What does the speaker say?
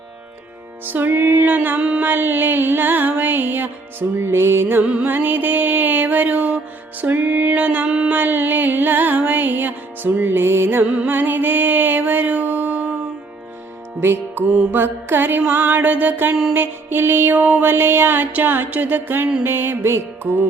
ಸುಳ್ಳು ನಮ್ಮಲ್ಲಿಲ್ಲವಯ್ಯ, ಸುಳ್ಳೇ ನಮ್ಮನಿ ದೇವರು. ಸುಳ್ಳು ನಮ್ಮಲ್ಲಿಲ್ಲವಯ್ಯ, ಸುಳ್ಳೇ ನಮ್ಮನಿ ದೇವರು. ಬೆಕ್ಕು ಬಕ್ಕರಿ ಮಾಡೋದ ಕಂಡೆ, ಇಲಿಯೋ ವಲೆಯ ಚಾಚುದ ಕಂಡೆ. ಬೆಕ್ಕು.